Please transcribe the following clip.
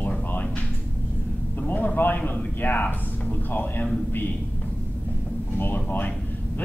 Molar volume. The molar volume of the gas we'll call MV, for molar volume.